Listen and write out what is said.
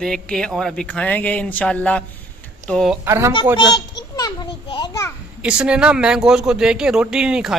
देख के और अभी खाएंगे इंशाल्लाह। तो अरहम को जो इतना भर जाएगा। इसने ना मैंगोज को देख के रोटी नहीं खाई।